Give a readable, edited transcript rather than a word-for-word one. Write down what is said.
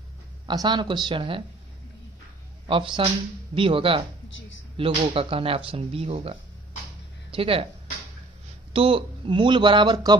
आसान क्वेश्चन है, option B होगा। लोगों का कहना है ऑप्शन बी होगा। ठीक है, तो मूल बराबर कब